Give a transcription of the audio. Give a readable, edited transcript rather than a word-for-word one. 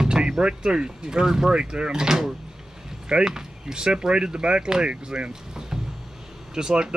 Until you break through. You heard break there, I'm sure. Okay, you separated the back legs then. Just like